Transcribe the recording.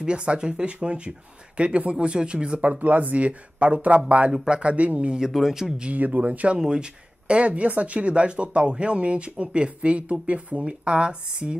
Versátil e refrescante. Aquele perfume que você utiliza para o lazer, para o trabalho, para a academia, durante o dia, durante a noite. É versatilidade total, realmente um perfeito perfume.